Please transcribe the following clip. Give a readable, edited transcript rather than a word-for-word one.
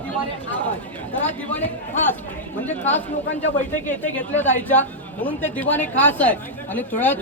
दिवाणे आम आहे. तर हा दिवाणे खास म्हणजे खास लोकांच्या बैठकी येथे घेतल्या जायच्या, म्हणून ते दिवाणे खास आहे. आणि थोड्या.